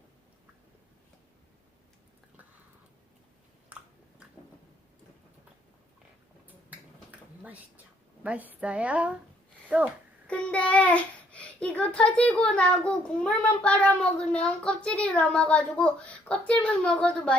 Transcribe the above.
맛있죠? 맛있어요? 또? 근데 이거 터지고 나고 국물만 빨아 먹으면 껍질이 남아가지고 껍질만 먹어도 맛.